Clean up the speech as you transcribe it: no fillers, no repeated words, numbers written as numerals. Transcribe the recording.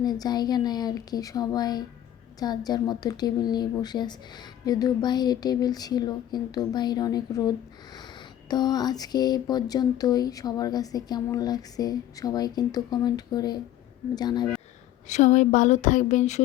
জায়গা নাই আর কি, সবাই যার যার মতো টেবিল নিয়ে বসে আছে। যদিও বাইরে টেবিল ছিল, কিন্তু বাইরে অনেক রোদ। তো আজকে এই পর্যন্তই। সবার কাছে কেমন লাগছে সবাই কিন্তু কমেন্ট করে জানাবেন। সবাই ভালো থাকবেন।